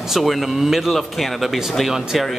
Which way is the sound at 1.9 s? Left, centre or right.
Centre.